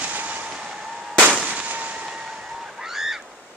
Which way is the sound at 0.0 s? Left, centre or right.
Right.